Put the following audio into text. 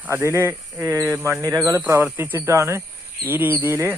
അതിൽ മണ്ണിരകൾ പ്രവർത്തിച്ചിട്ടാണ് ഈ രീതിയിൽ.